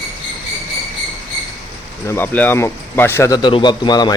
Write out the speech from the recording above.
आणि आपल्या बादशाचा तर रुबाब तुम्हाला माहिती.